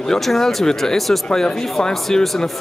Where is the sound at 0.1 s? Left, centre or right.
Centre.